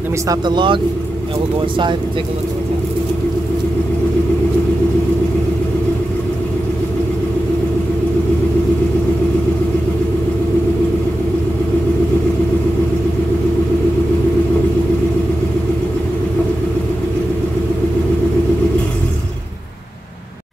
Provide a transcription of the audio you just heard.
Let me stop the log and we'll go inside and take a look at what's happening.